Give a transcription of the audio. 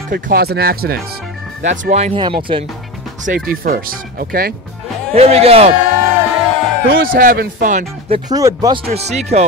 Could cause an accident. That's why in Hamilton, safety first, okay? Here we go. Who's having fun? The crew at Buster Seaco.